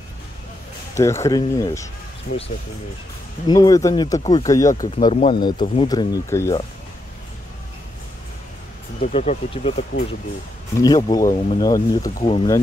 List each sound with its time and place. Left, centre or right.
0.9 s speech: centre
3.4 s speech: centre
9.0 s speech: left
10.8 s speech: centre